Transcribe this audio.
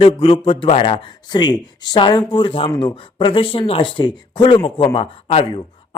Group દ્વારા શ્રી સાળંગપુર ધામનું પ્રદર્શન આજથી ખુલ્લું મૂકવામાં આવ્યું.